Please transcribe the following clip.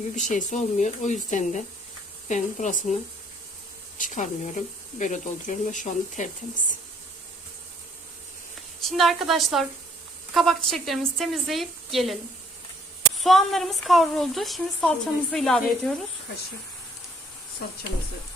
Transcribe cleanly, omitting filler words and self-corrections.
Gibi bir şeysi olmuyor. O yüzden de ben burasını çıkarmıyorum. Böyle dolduruyorum ve şu anda tertemiz. Şimdi arkadaşlar kabak çiçeklerimizi temizleyip gelelim. Soğanlarımız kavruldu. Şimdi salçamızı ilave ediyoruz. Kaşık salçamızı.